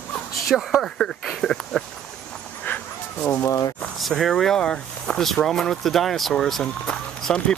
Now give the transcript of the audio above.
Shark! Oh my. So here we are, just roaming with the dinosaurs, and some people